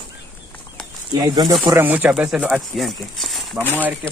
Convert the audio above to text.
Y ahí es donde ocurren muchas veces los accidentes. Vamos a ver qué